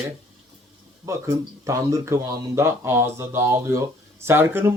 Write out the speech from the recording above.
Bakın tandır kıvamında ağızda dağılıyor. Serkan'ın